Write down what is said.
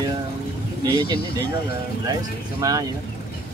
Điện trên cái điện đó là để ma vậy đó.